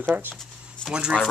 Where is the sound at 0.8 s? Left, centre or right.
Centre.